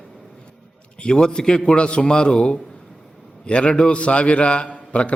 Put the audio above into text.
ಇವತ್ತಿಗೆ ಕೂಡ ಸುಮಾರು 2000 ಪ್ರಕರಣ.